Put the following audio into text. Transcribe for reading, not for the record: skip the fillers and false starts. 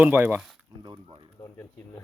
นบ่อยวะ มันโดนบ่อย โดนจนชินเลย